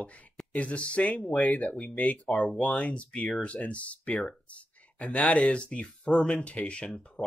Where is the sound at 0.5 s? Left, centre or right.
Left.